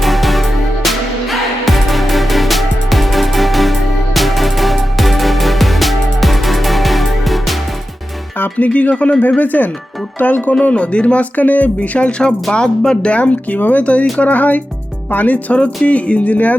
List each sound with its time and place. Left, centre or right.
0.0 s music: centre
8.4 s speech: left
9.4 s speech: left
10.6 s speech: left
12.5 s speech: centre
13.1 s speech: left
15.5 s speech: left